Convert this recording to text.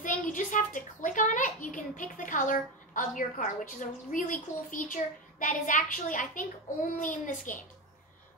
Thing, you just have to click on it. You can pick the color of your car, which is a really cool feature that is actually, I think, only in this game.